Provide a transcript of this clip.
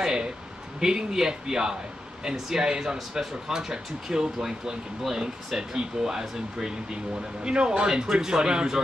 Hating the FBI, and the CIA is on a special contract to kill blank, blank, and blank, said people, as in Brayden being one of them. You know our and Twitch is Dufuddy, who's